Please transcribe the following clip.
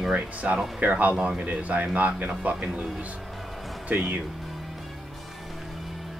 Race. I don't care how long it is. I am not gonna fucking lose to you.